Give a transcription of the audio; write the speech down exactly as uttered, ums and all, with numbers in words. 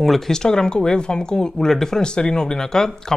உங்களுக்கு ஹிஸ்டோகிராமுக்கும் வேவ் ஃபார்முக்கும் உள்ள டிஃபரன்ஸ் தெரியணும் அப்படின்னாக்கா.